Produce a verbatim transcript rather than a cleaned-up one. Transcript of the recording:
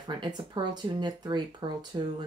It's a purl two, knit three, purl two,